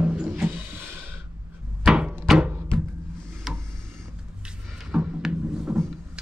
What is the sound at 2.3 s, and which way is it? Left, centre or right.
Music, centre.